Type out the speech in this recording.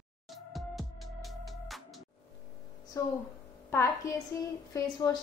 So pack చేసి face wash.